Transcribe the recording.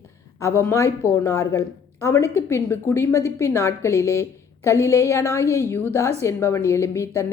அவமாய்ப் போனார்கள். அவனுக்கு பின்பு குடிமதிப்பின் நாட்களிலே கலிலேயனாகிய யூதாஸ் என்பவன் எழும்பி தன்னை